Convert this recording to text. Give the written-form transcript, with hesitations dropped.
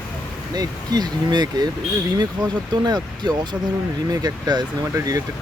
মানে কি রিমেক, এটা রিমেক হওয়া সত্ত্বেও না কি অসাধারণ রিমেক একটা। সিনেমাটা ডিরেক্টেড।